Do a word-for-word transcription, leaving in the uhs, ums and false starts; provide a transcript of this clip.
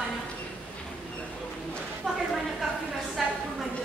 Bagaimanakah firasat memandang?